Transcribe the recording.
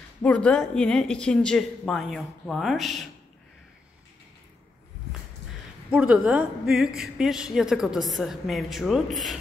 Burada yine ikinci banyo var. Burada da büyük bir yatak odası mevcut.